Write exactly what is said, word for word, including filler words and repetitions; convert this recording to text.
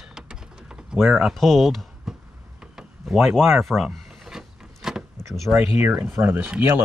Where I pulled the white wire from, which was right here in front of this yellow.